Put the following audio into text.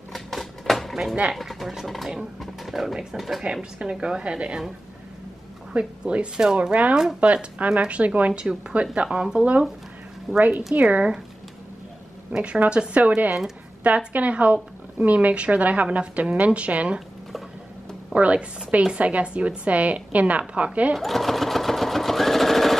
My neck or something. That would make sense. Okay, I'm just gonna go ahead and quickly sew around, but I'm actually going to put the envelope right here. Make sure not to sew it in. That's gonna help me make sure that I have enough dimension, or like space, I guess you would say, in that pocket.